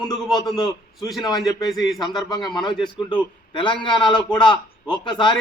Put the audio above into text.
ముందుకు పోతుందో చూసినామని చెప్పేసి ఈ సందర్భంగా మనవి చేసుకుంటూ, తెలంగాణలో కూడా ఒక్కసారి.